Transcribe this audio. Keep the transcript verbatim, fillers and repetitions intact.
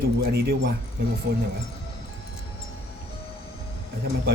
ดูอันนี้ด้วยว่ะไมโครโฟนไหนวะ เอาถ้ามันเปิด